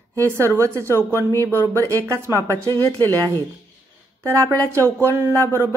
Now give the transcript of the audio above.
हे सर्वच चौकोन मी बरोबर एकाच मापाचे घेतलेले आहेत. तर आपल्याला चौकोनला बरोबर.